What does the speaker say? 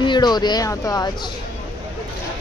भीड़ हो रही है यहाँ तो आज।